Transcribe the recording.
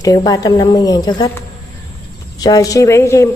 1.350.000 cho khách. Rồi G7 Dream.